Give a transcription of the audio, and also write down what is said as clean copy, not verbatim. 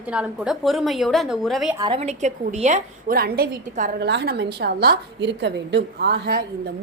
கூட பொறுமையோடு அந்த உறவை அரவணைக்கக்கூடிய ஒரு அண்டை வீட்டுக்காரர்களாக நம்ம இன்ஷா அல்லாஹ் இருக்க வேண்டும். ஆக இந்த